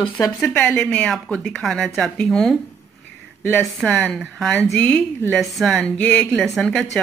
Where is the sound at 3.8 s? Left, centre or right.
Centre.